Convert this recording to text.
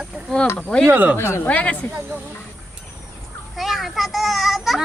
ও বাবা, হয়ে গেছে। হয়ে গেছে।